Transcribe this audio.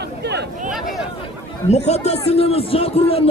Muqaddas singlimiz Jarqo'rg'ondan.